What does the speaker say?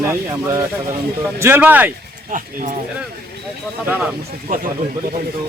নাই, আমরা সাধারণত জুয়েল ভাই এই কর্মসূচিটা পালন করি, কিন্তু।